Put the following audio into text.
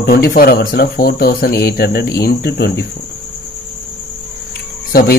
24 ஹவர்ஸ்னால் 4800 into 24. So அப்போ.